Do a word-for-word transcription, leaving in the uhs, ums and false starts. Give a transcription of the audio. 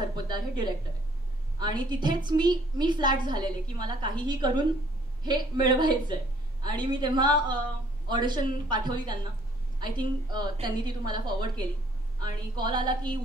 सरपोतदार हे डिरेक्टर आहे आणि तिथेच मी मी फ्लॅट झालेले की मला काहीही करून हे मिळवायचं आहे. आणि मी तेव्हा ऑडिशन पाठवली त्यांना. I think त्यांनी ती तुम्हाला फॉरवर्ड केली आणि कॉल आला की.